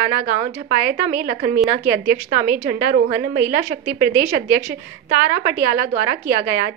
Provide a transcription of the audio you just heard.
गांव झपायता में लखन मीणा की अध्यक्षता में झंडारोहण महिला शक्ति प्रदेश अध्यक्ष तारा पटियाला द्वारा किया गया।